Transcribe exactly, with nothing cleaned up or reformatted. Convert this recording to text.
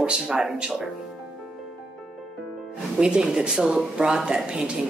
Surviving children. We think that Philip brought that painting.